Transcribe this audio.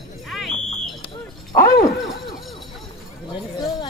అవును.